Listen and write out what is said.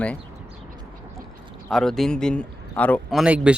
আরও দিন দিন আরও অনেক বেশি।